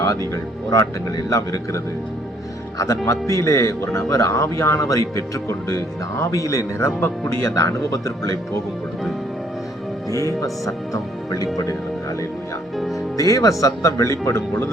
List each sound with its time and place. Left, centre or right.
0.0 s music: left
0.7 s a man's voice: left
10.1 s a man's voice: left
13.1 s a man's voice: left